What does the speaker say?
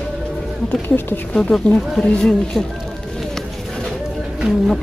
Вот такие штучки удобные по резинке. На.